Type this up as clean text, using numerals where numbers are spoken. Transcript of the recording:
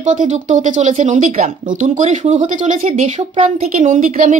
পথে যুক্ত হতে চলেছে নন্দীগ্রাম। নতুন করে শুরু হতে চলেছে দেশপ্রাণ থেকে নন্দীগ্রামের।